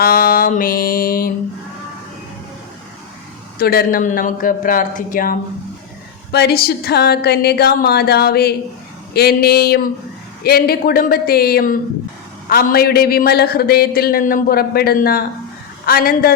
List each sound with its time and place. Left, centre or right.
0.0 s a man's voice: left
3.6 s a man's voice: left